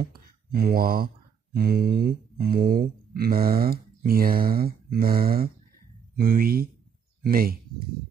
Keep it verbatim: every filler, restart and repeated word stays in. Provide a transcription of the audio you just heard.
Moi, mou, mo, main, mien, main, mui, mes.